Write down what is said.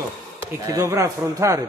E che dovrà affrontare.